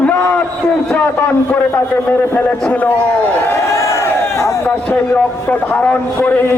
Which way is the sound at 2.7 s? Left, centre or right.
Left.